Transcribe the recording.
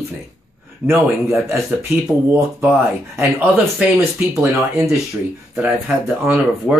Evening, knowing that as the people walked by and other famous people in our industry that I've had the honor of working.